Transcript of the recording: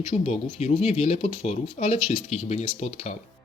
Bogów i równie wiele potworów, ale wszystkich by nie spotkał.